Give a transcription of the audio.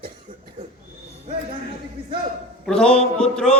প্রথম পুত্র।